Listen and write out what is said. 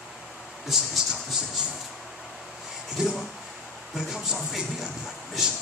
This thing is tough. This thing is firm. And you know what? When it comes to our faith, we got to be like mission.